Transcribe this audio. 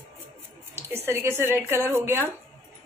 इस तरीके से रेड कलर हो गया।